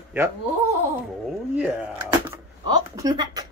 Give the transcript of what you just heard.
Yep. Oh. Oh, yeah. Oh.